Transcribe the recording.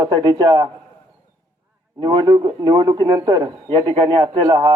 सोसायटीच्या निवडणुकीनंतर या ठिकाणी असलेला हा.